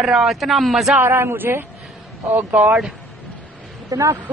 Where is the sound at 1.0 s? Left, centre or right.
Right.